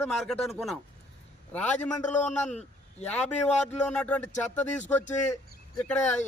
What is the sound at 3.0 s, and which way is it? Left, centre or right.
Speech, left.